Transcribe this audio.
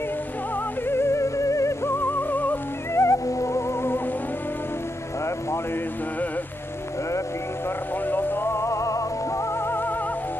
È palese, e Pinkerton lo sa.